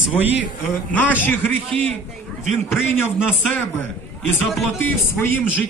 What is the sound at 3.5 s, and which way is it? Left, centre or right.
A man's voice, left.